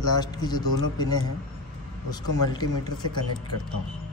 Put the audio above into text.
Last की जो दोनों पिनें हैं उसको मल्टीमीटर से कनेक्ट करता हूँ।